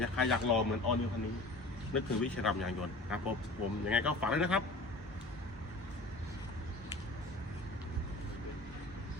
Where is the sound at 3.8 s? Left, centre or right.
Centre.